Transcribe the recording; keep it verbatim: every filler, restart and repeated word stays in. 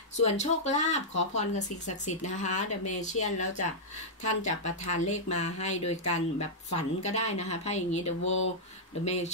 ส่วนโชคลาภขอพรกับสิ่งศักดิ์สิทธิ์นะคะ The Magician แล้วจะท่านจะประทานเลขมาให้โดยการแบบฝันก็ได้นะคะไพ่อย่างนี้ The World The Magician.